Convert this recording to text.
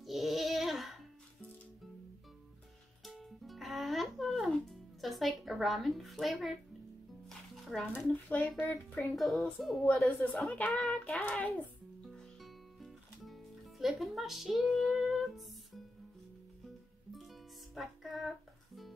Yeah. So it's like ramen flavored Pringles. What is this? Oh my god, guys. Flipping my shits. Spike up.